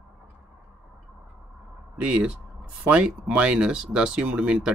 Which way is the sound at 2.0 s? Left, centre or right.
Right.